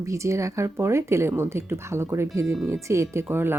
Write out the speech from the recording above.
ভিজিয়ে রাখার পরে তেলের মধ্যে একটু ভালো করে ভেজে নিয়েছি। এতে করে।